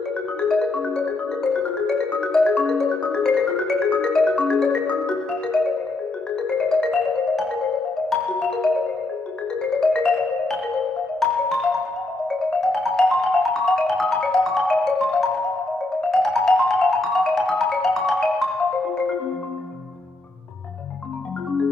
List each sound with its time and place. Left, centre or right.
0.4 s music: left
2.1 s music: left
6.8 s music: centre
9.8 s music: centre
12.3 s music: centre